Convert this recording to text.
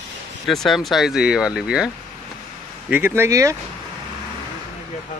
जो same size है ये वाली भी है। ये कितने की है?